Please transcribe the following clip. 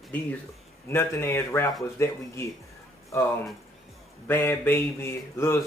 These nothing ass rappers that we get. Bhad Bhabie, Lil